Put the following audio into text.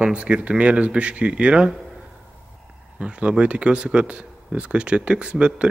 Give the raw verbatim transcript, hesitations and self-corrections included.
Skirtumėlis biškį yra. Aš labai tikiuosi, kad viskas čia tiks, bet